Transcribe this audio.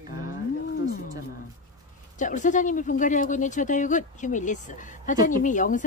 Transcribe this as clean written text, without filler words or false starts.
그럴 수 있잖아. 자, 우리 사장님이 분갈이하고 있는 저 다육은 휴밀리스. 사장님이 영상.